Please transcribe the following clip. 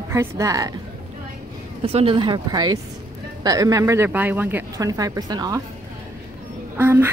Price of that. This one doesn't have a price, but remember they're buy one get 25% off.